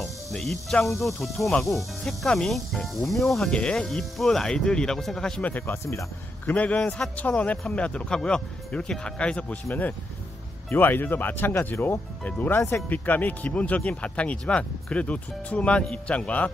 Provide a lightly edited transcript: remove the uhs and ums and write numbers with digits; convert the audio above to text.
네, 잎장도 도톰하고 색감이 오묘하게 이쁜 아이들이라고 생각하시면 될 것 같습니다. 금액은 4,000원에 판매하도록 하고요. 이렇게 가까이서 보시면은 이 아이들도 마찬가지로 노란색 빛감이 기본적인 바탕이지만 그래도 두툼한 잎장과